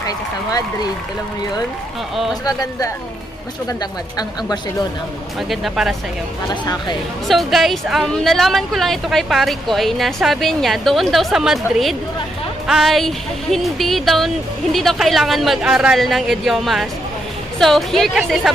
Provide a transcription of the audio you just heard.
Kaysa sa Madrid, alam mo yun? Oo. Mas maganda ang Barcelona. Maganda para sa'yo. Para sa akin. So guys, nalaman ko lang ito kay Pare Koy na sabi niya doon daw sa Madrid ay hindi daw kailangan mag-aral ng idiomas. So here kasi sa